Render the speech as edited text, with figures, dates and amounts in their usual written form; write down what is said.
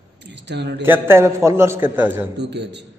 Instagram. କେତେ ଏବେ followers କେତେ ଅଛନ୍ତି? 2K ଅଛି।